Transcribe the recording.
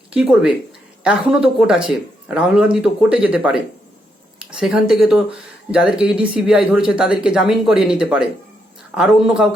কি করবে? এখনও তো কোর্ট আছে, রাহুল গান্ধী তো কোর্টে যেতে পারে, সেখান থেকে তো যাদেরকে ইডি সিবিআই ধরেছে তাদেরকে জামিন করিয়ে নিতে পারে, আর অন্য কাউকে।